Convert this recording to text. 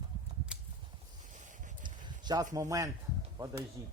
Сейчас, момент, подождіть.